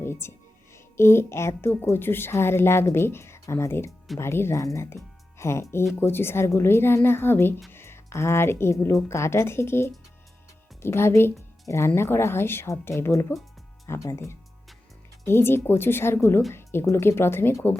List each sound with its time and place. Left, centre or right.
0.0 s music: left
1.7 s speech: left
15.3 s speech: left